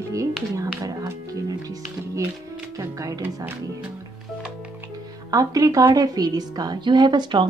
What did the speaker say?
लिए तो यहाँ पर आपकी एनर्जीज के लिए क्या गाइडेंस आती है। और आपके लिए कार्ड है फेरीज का, you have a strong।